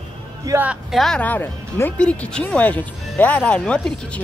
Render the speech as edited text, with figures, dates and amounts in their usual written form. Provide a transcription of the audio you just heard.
E é arara. Nem periquitinho não é, gente. É arara, não é periquitinho.